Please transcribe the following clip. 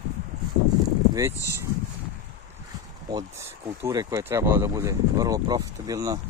Već od kulture koja je trebala da bude vrlo profitabilna,